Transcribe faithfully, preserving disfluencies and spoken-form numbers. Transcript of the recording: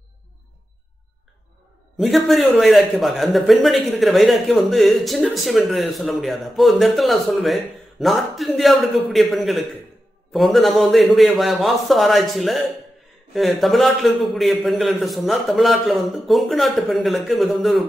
மிகப்பெரிய ஒரு வைராக்கியமாக அந்த பெண்மணிக்கு இருக்கிற வைராக்கியம் வந்து சின்ன விஷயம் என்று சொல்ல முடியாது. அப்போ இந்த இடத்துல நான் சொல்லுவேன், நார்த் இந்தியாவில் இருக்கக்கூடிய பெண்களுக்கு இப்போ வந்து நம்ம வந்து என்னுடைய வாஸ்து ஆராய்ச்சியில தமிழ்நாட்டில் இருக்கக்கூடிய பெண்கள் என்று சொன்னால் தமிழ்நாட்டில் வந்து கொங்கு நாட்டு பெண்களுக்கு மிக வந்து ஒரு